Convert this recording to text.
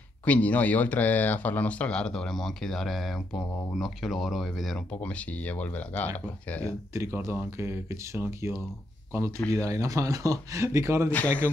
Quindi noi, oltre a fare la nostra gara, dovremmo anche dare un po' un occhio loro e vedere un po' come si evolve la gara. perché Ecco, io ti ricordo anche che ci sono anch'io quando tu gli darai una mano. Ricordati che è anche un